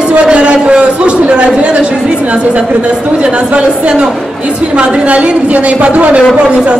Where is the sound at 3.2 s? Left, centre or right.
Right.